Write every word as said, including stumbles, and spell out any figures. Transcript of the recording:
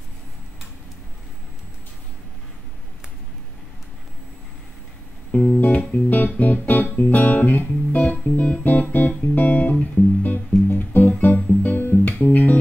(no speech)